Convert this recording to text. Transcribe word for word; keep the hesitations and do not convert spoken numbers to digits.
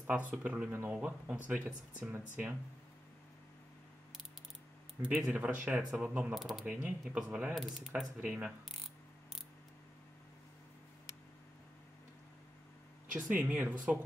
Состав суперлюминова, он светится в темноте. Безель вращается в одном направлении и позволяет засекать время. Часы имеют высокую